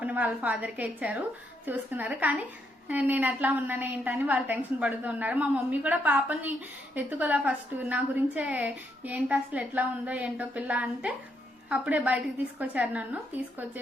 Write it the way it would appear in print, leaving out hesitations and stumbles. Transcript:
వాళ్ళ ఫాదర్కే ఇచ్చారు, చూసుకున్నారు. కానీ నేను ఎట్లా ఉన్నాను ఏంటని వాళ్ళు టెన్షన్ పడుతూ ఉన్నారు. మా మమ్మీ కూడా పాపని ఎత్తుకోలే ఫస్ట్, నా గురించే ఏంటి అసలు ఎట్లా ఉందో ఏంటో పిల్ల అంటే అప్పుడే బయటకు తీసుకొచ్చారు నన్ను. తీసుకొచ్చేసి.